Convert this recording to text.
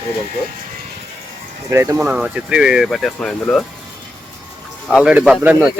Bunk. ఇక్కడైతే మనం చిత్రి పట్టేస్తున్నాం. ఇందులో ఆల్రెడీ బద్దలన్నీ.